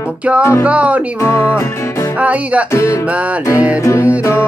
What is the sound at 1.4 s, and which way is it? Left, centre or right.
Music, left.